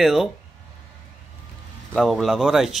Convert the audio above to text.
La dobladora.